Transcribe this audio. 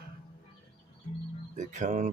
The cone